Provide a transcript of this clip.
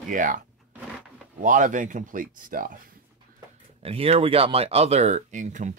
Yeah. A lot of incomplete stuff. And here we got my other incomplete.